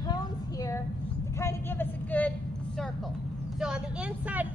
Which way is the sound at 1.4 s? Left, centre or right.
Centre.